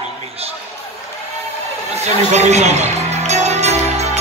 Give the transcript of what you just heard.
Köszönjük a bizalmat!